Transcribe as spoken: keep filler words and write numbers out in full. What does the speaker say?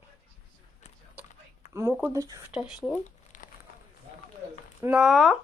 Mógł być wcześniej? No.